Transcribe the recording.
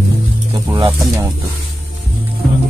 38 yang utuh.